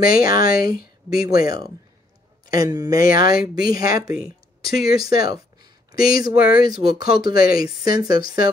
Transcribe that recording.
May I be well and may I be happy to yourself. These words will cultivate a sense of